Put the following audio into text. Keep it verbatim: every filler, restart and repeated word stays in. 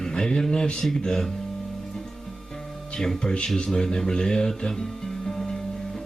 Наверное, всегда. Тем паче знойным летом.